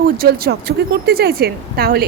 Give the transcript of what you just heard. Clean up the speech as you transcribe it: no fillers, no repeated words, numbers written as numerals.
উজ্জ্বল চকচকে করতে চাইছেন? তাহলে।